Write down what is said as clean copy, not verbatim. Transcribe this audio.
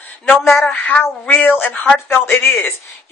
No matter how real and heartfelt it is.